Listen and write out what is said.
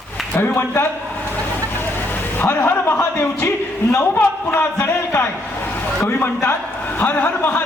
कवी म्हणतात, हर हर महादेवची नौबत पुन्हा जडेल काय? कवी म्हणतात, हर हर.